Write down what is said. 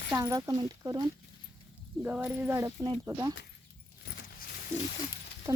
सांगा कमेंट करून. गवारीची झाडं पण आहेत बघा. तर.